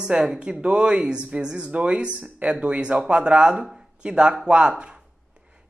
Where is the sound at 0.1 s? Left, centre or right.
Centre.